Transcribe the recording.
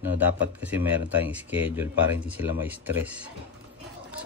No, dapat kasi meron tayong schedule para hindi sila ma-stress.